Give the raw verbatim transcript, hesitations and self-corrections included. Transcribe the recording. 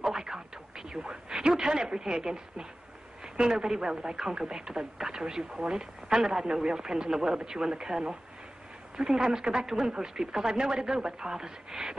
Oh, I can't talk to you. You turn everything against me. You know very well that I can't go back to the gutter, as you call it, and that I've no real friends in the world but you and the Colonel. You think I must go back to Wimpole Street because I've nowhere to go but Father's.